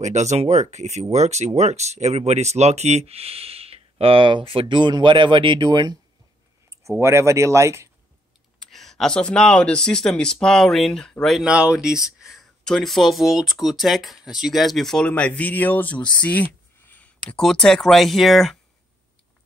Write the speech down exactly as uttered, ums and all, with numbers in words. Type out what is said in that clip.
But it doesn't work. If it works, it works. Everybody's lucky uh, for doing whatever they're doing, for whatever they like. As of now, the system is powering right now this twenty-four volt Choetech. As you guys been following my videos, you'll see the Choetech right here.